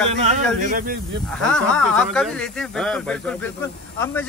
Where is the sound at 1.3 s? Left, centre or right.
Centre.